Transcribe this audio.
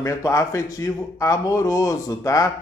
Afetivo amoroso, tá?